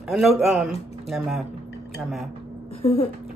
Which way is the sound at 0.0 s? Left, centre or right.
Centre.